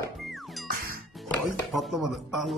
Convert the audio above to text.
Ay patlamadı. Al.